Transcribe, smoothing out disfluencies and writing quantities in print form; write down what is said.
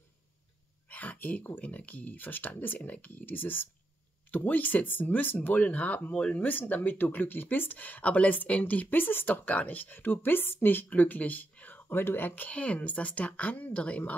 Ja, Ego-Energie, Verstandesenergie, dieses Durchsetzen müssen, wollen, haben, wollen, müssen, damit du glücklich bist. Aber letztendlich bist es doch gar nicht. Du bist nicht glücklich. Und wenn du erkennst, dass der andere im